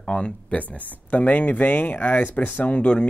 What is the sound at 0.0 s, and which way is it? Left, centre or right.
Speech, left.